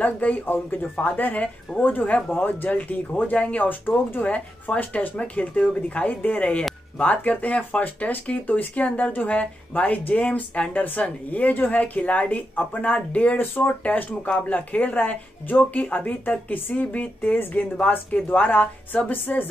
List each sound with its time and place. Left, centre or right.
0.0 s speech: left
4.3 s speech: left
13.4 s speech: left
13.8 s speech: left